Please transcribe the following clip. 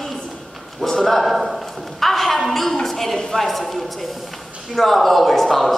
What's the matter? I have news and advice if you'll take it. You know I've always followed